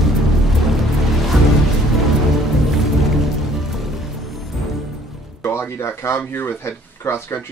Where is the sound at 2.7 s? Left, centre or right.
Centre.